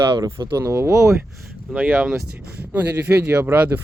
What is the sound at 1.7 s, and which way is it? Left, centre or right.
Speech, right.